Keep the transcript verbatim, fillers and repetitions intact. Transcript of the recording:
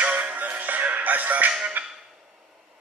I stop.